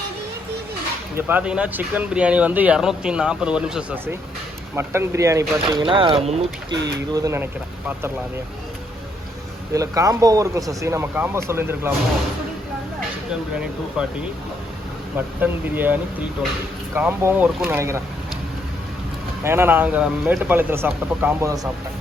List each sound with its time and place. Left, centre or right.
1.1 s speech: centre
9.7 s speech: centre
13.5 s speech: centre
15.4 s speech: centre
19.5 s speech: centre